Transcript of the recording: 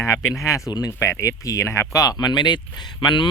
นะครับเป็น 5018 SP นะครับ ก็มันไม่ได้มัน